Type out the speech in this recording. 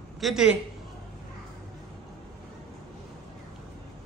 किती?